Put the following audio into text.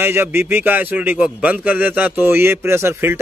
मैं जब बीपी का आइसोलेटिंग कॉक बंद कर देता तो ये प्रेशर फिल्टर।